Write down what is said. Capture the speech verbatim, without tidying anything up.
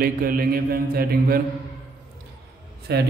Click कर लेंगे friends setting पर। सेटिंग।